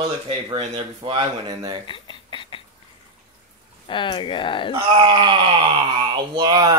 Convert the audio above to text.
Toilet paper in there before I went in there. Oh, God. Ah, why?